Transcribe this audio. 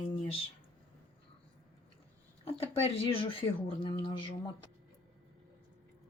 Ніж. А тепер ріжу фігурним ножом. От.